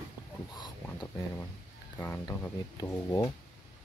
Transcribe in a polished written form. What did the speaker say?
Mantap ini teman. Ganteng tapi dawa.